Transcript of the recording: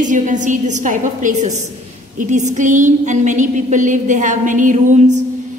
You can see this type of places. It is clean and many people live. They have many rooms.